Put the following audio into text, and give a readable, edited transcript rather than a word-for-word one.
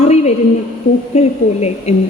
വരുന്ന പൂക്കൾ പോലെ എന്ന്.